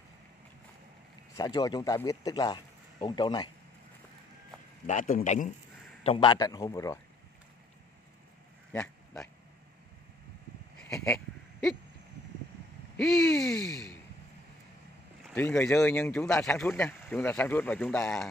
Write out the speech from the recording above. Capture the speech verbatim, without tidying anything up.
Sẽ cho chúng ta biết, tức là ông trâu này đã từng đánh trong ba trận hôm vừa rồi nha. Đây. Tuy người rơi nhưng chúng ta sáng suốt nha, chúng ta sáng suốt và chúng ta.